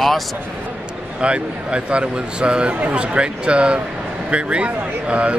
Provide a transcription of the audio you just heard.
Awesome. I thought it was a great read.